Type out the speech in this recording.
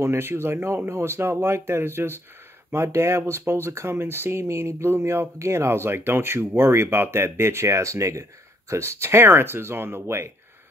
And then she was like, no, no, it's not like that. It's just my dad was supposed to come and see me and he blew me off again. I was like, don't you worry about that bitch ass nigga, because Terrence is on the way.